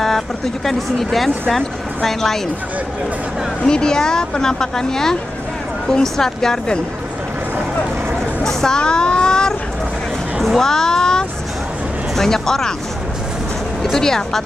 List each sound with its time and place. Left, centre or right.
0.7 s speech: centre
3.6 s speech: centre
8.5 s a sound: centre
10.4 s a child's voice: centre
13.9 s speech: centre